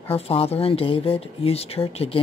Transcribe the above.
Her father and David used her to gain